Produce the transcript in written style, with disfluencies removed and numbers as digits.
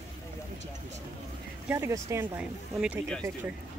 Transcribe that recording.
You gotta go stand by him. Let me take your picture.